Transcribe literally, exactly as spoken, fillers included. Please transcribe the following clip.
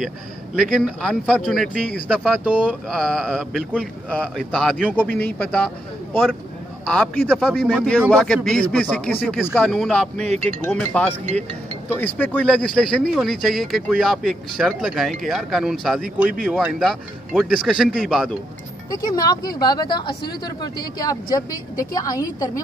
है, लेकिन अनफॉर्चुनेटली इस दफ़ा तो आ, बिल्कुल इत्तेहादियों को भी नहीं पता और आपकी दफ़ा भी मैम ये हुआ कि बीस बीस इक्कीस इक्कीस कानून आपने एक एक गो में पास किए, तो इस पर कोई लेजिस्लेशन नहीं होनी चाहिए कि कोई आप एक शर्त लगाएं कि यार कानून साजी कोई भी हो आइंदा वो डिस्कशन के ही बाद हो। देखिए, मैं आपको एक बात बताऊं, असूली तौर पर तो ये कि आप जब भी देखिए आईनी तरमीम।